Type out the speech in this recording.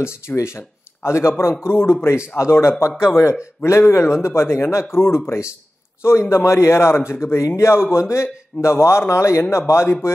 Situation. அதுக்கப்புறம் crude price, அதோட பக்க விளைவுகள் வந்து பார்த்தீங்கன்னா crude price. So இந்த மாதிரி ஏற ஆரம்பிச்சிருக்கு. இப்போ இந்தியாவுக்கு வந்து இந்த வார்னால என்ன பாதிப்பு?